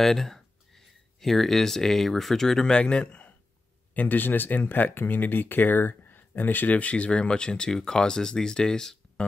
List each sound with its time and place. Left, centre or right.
0.0 s speech: centre
2.7 s a man's voice: left
3.9 s speech: left
6.8 s speech: left
7.1 s speech: left